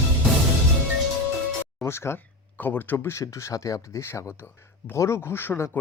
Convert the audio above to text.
নমস্কার, খবর 24 ইন্টুর সাথে আপনাদের স্বাগত। বড় ঘোষণা।